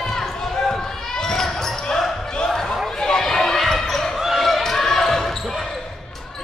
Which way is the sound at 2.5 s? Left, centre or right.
Centre.